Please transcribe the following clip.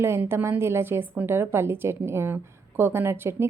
ఎంతమంది ఇలా చేసుకుంటారో పల్లి చట్నీ, కోకోనట్ చట్నీ.